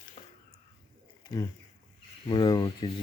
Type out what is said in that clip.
Mura bo kg.